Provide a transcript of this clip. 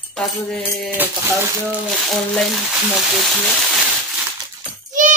ତାପରେ ଭାଉଜ ଅନଲାଇନ୍ ମଗେଇଥିଲେ।